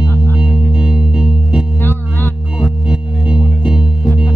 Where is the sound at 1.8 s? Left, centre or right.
Left.